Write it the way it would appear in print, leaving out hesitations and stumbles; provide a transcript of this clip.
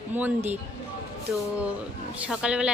মন্দির। তো সকালবেলা।